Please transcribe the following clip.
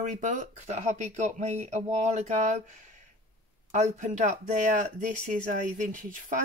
Book that hubby got me a while ago. Opened up there. This is a vintage